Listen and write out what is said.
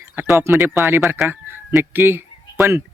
टॉपमध्ये पाहिली बरं का नक्की पण.